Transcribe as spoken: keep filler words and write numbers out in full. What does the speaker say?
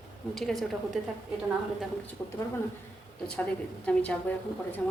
ঠিক আছে, ওটা হতে থাক, এটা না হলে তো এখন কিছু করতে পারবো না। তো ছাদে আমি যাবো এখন, পরে জামা।